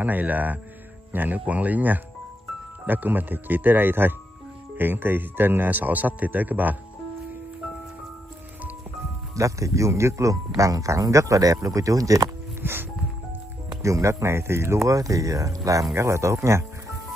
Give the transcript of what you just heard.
Cái này là nhà nước quản lý nha. Đất của mình thì chỉ tới đây thôi. Hiện thì trên sổ sách thì tới cái bờ. Đất thì vuông vức luôn, bằng phẳng rất là đẹp luôn cô chú anh chị. Vùng đất này thì lúa thì làm rất là tốt nha.